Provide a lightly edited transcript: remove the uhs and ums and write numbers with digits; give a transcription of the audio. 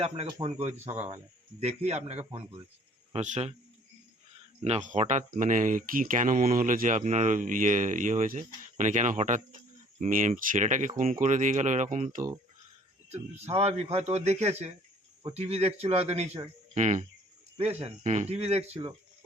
আপনাকে ফোন করেছি সকালবেলায়, দেখেই আপনাকে ফোন করেছি। আচ্ছা, না হঠাৎ মানে কি কেন মনে হলো যে আপনার ইয়ে ইয়ে হয়েছে, মানে কেন হঠাৎ মেয়ে ছেলেটাকে খুন করে দিয়ে গেল এরকম তো? তো স্বাভাবিক, হয়তো ও দেখেছে, ও টিভি দেখছিল হয়তো নিশ্চয়। হুম। বুঝেছেন? হুম। টিভি দেখছিল।